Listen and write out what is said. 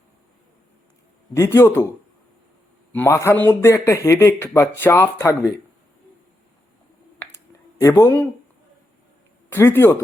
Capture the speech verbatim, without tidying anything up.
দ্বিতীয়ত, মাথার মধ্যে একটা হেডেক বা চাপ থাকবে এবং তৃতীয়ত।